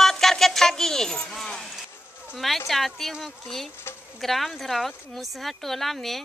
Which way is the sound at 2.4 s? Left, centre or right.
Centre.